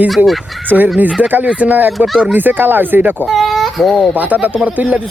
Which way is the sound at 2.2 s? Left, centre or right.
Right.